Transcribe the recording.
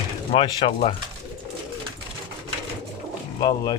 Maşallah. Vallahi.